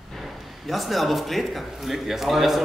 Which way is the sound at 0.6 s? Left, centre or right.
Centre.